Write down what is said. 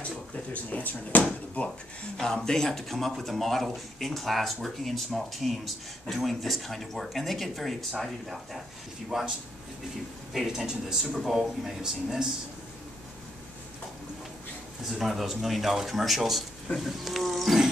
Textbook that there's an answer in the back of the book. They have to come up with a model in class, working in small teams, doing this kind of work. And they get very excited about that. If you paid attention to the Super Bowl, you may have seen this. This is one of those million-dollar commercials.